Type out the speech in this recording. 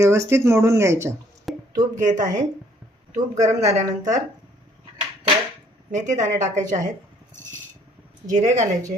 व्यवस्थित मोडून घ्यायच्या. तूप घेत आहे. तूप गरम झाल्यानंतर त्यात मेथी दाणे टाकायचे आहेत, जिरे घालायचे.